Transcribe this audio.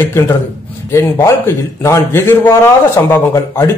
அளிக்கின்றது. என் வாழ்க்கையில் நான் எதிர்பாராத சம்பவங்கள்.